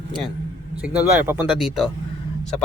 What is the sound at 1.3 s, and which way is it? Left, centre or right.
Speech, centre.